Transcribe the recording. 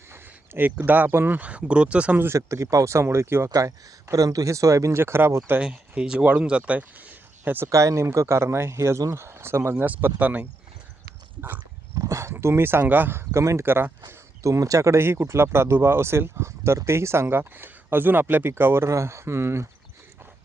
एकदा आपण ग्रोथचं समजू शकतो की पावसामुळे किंवा काय, परंतु हे सोयाबीन जे खराब होत आहे, हे जे वाळून जात आहे, ह्याचं काय नेमकं कारण आहे हे अजून समजण्यास पत्ता नाही. तुम्ही सांगा, कमेंट करा. तुमच्याकडेही कुठला प्रादुर्भाव असेल तर तेही सांगा. अजून आपल्या पिकावर.